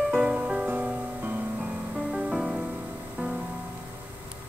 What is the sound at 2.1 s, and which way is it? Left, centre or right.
Music, centre.